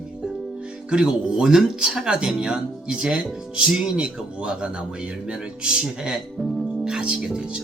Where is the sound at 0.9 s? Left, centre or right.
Centre.